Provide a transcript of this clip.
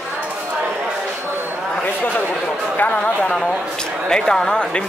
நமக்கு ரெஸ்பான்ஸ் அது கொடுத்துரும். ஃபேன் ஆனால் ஃபேன் ஆனும், லைட் ஆனால் டிம்.